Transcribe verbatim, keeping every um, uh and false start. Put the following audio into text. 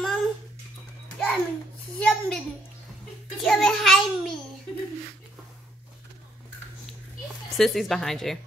Mom, jumping, jumping, you're behind me. Sissy's behind you.